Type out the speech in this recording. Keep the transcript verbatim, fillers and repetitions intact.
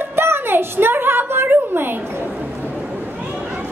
Տոնը շնորհավորում ենք։